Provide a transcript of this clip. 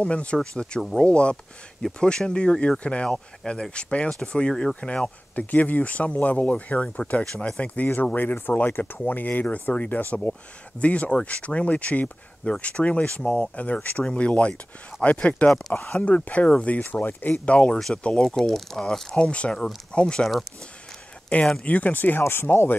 Inserts that you roll up, you push into your ear canal, and it expands to fill your ear canal to give you some level of hearing protection. I think these are rated for like a 28 or 30 decibel. These are extremely cheap, they're extremely small, and they're extremely light. I picked up 100 pair of these for like $8 at the local home center, and you can see how small they